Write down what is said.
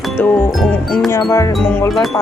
তো উনি আবার মঙ্গলবার।